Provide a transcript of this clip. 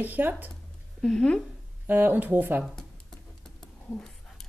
Richard und Hofer. Hofer.